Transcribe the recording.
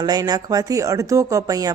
મલાઈ નાખવાથી અડધો કપ અહીંયા.